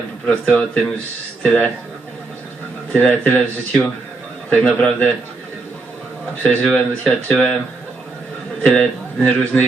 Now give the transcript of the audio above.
Po prostu o tym już tyle, tyle, tyle w życiu tak naprawdę przeżyłem, doświadczyłem, tyle różnych.